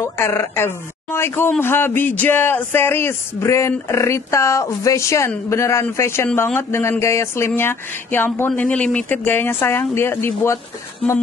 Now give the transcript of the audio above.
RF. Assalamualaikum Habija series brand Rita Fashion. Beneran fashion banget dengan gaya slimnya. Ya ampun, ini limited gayanya sayang. Dia dibuat.